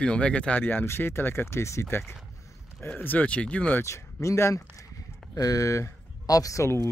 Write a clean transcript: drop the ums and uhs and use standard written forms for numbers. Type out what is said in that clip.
Finom vegetáriánus ételeket készítek, zöldség, gyümölcs, minden. Abszolút.